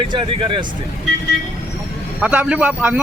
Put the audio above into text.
अधिकारी असतील. आता आपली.